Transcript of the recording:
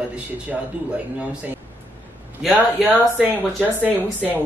The shit y'all do, like, you know what I'm saying? Y'all saying what y'all saying, we saying what